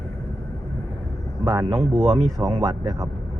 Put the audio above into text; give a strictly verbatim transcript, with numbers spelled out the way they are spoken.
บ้านหนองบัวมีสองวัดเด้อครับ